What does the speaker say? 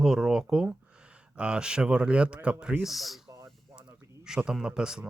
Року Chevrolet Caprice. Що там написано?